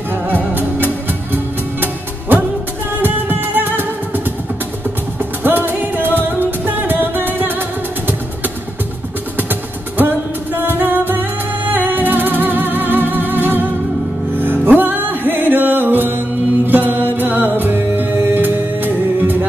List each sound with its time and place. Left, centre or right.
0.1 s music: right
5.4 s music: right
9.4 s music: right